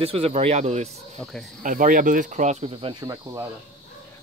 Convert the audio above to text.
This was a variabilis. Okay. A variabilis crossed with a ventrimaculata.